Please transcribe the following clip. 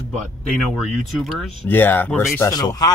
But they know we're YouTubers. Yeah, we're based in Ohio.